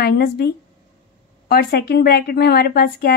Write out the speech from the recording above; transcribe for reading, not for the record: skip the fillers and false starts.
Minus B, और second bracket में हमारे पास क्या।